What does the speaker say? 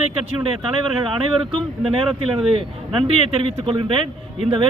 கட்சியினுடைய தலைவர்கள் அனைவருக்கும் இந்த நேரத்தில் எனது நன்றியை தெரிவித்துக் கொள்கின்றேன். இந்த.